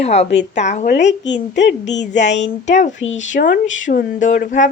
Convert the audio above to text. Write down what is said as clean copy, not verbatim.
হবে, তাহলে কিন্তু ডিজাইনটা ভীষণ সুন্দরভাবে।